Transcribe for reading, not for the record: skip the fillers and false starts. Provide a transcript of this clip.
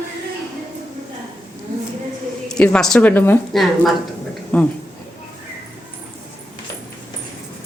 ಇದು master bedroom? Master bedroom. ಹ್ಞೂ.